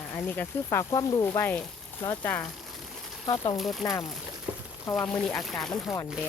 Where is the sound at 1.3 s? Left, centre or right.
Left.